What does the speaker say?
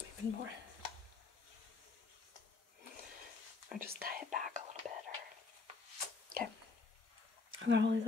Even more. Or just tie it back a little bit. Or okay. I got all these.